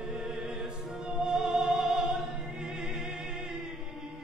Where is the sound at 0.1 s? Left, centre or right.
Centre.